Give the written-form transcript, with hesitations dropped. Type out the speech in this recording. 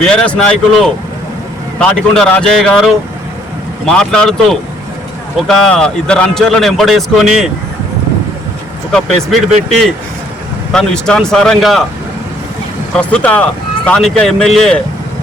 BRS నాయకులు తాటికొండ రాజయ్య గారు మాట్లాడుతూ ఒక ఇద్దరు అనుచరులను ఎంబడేసుకొని ఒక ప్రెస్ మీట్ పెట్టి తను ఇష్టానుసారంగా ప్రస్తుత స్థానిక ఎమ్మెల్యే